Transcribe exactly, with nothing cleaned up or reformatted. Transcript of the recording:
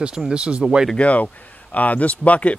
System, this is the way to go. Uh, this bucket